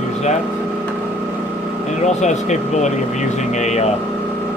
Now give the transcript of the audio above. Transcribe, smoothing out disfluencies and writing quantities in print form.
Use that. And it also has the capability of using a